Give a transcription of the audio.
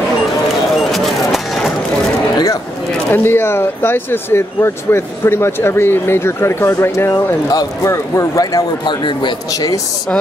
There you go. And the Isis, it works with pretty much every major credit card right now. And We're right now we're partnered with Chase,